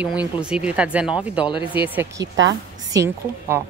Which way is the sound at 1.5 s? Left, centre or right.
Left.